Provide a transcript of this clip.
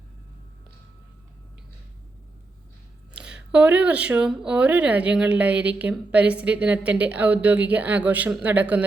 ഓരോ വർഷവും ഓരോ രാജ്യങ്ങളിലായിരിക്കും പരിസ്ഥിതി ദിനത്തിന്റെ ഔദ്യോഗിക ആഘോഷം നടക്കുന്നത്.